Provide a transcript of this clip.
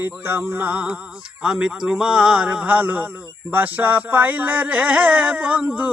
হইতাম না। আমি তোমার ভালোবাসা পাইলে রে বন্ধু।